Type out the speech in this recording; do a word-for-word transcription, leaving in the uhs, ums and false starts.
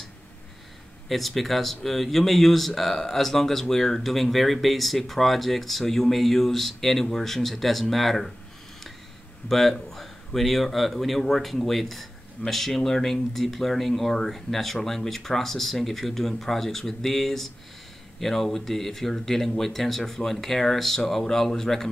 It's because uh, you may use, uh, as long as we're doing very basic projects, so you may use any versions, it doesn't matter. But when you're, uh, when you're working with machine learning, deep learning, or natural language processing, if you're doing projects with these, you know, with the, if you're dealing with TensorFlow and Keras, so I would always recommend.